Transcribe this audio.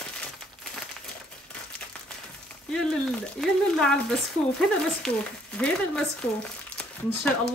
يا لله يا لله على المسفوف، هذا مسفوف، هذا المسفوف ان شاء الله.